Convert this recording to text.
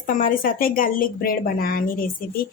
તમારી સાથે garlic bread બનાવવાની રેસીપી.